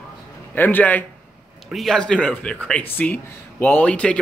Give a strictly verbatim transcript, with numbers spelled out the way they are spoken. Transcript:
M J, what are you guys doing over there, Gracie? Wally, taking